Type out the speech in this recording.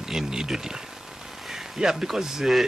Idudi? Yeah, because